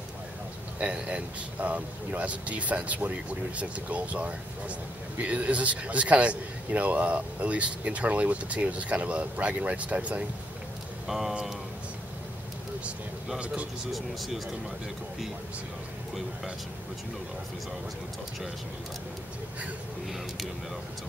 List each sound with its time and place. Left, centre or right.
0.7 s speech: right
11.1 s speech: centre
13.9 s speech: centre